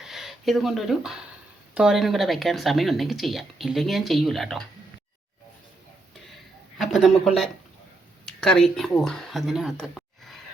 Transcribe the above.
ഇതുകൊണ്ടൊരു തോരനും കൂടെ വയ്ക്കാൻ സമയമുണ്ടെങ്കിൽ ചെയ്യാം, ഇല്ലെങ്കിൽ ഞാൻ ചെയ്യൂല കേട്ടോ. അപ്പം നമുക്കുള്ള കറി അതിനകത്ത്.